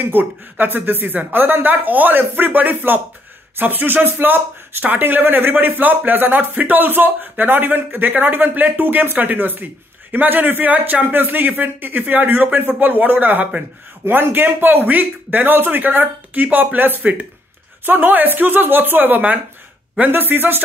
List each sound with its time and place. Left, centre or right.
0.0 s speech: right